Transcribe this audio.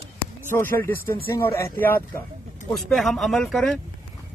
Social distancing और एहतियात का, उस पर हम अमल करें।